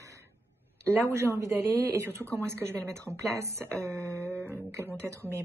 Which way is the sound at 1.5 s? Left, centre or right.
Right.